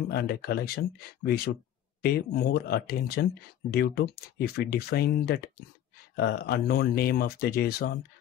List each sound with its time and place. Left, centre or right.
0.1 s speech: left